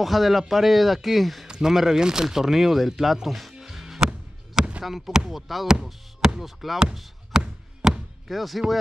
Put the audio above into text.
Hoja de la pared aquí no me reviente el tornillo del plato. Están un poco botados los clavos. Que eso sí voy a